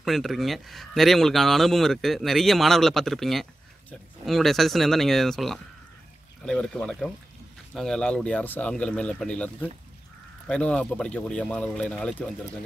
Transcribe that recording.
பண்ணிட்டு இருக்கீங்க, நிறைய உங்களுக்கு அனுபவம் இருக்குது, நிறைய மாணவர்களை பார்த்துருப்பீங்க. உங்களுடைய சஜஷன் இருந்தால் நீங்கள் சொல்லலாம். அனைவருக்கும் வணக்கம். நாங்கள் லால்குடி அரசு ஆண்கள் மேல்நிலைப் பள்ளியிலிருந்து 11ஆம் வகுப்பு படிக்கக்கூடிய மாணவர்களை நான் அழைத்து வந்திருக்கோங்க.